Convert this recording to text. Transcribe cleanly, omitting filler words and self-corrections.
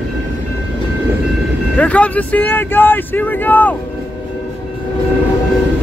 Here comes the CN, guys. Here we go.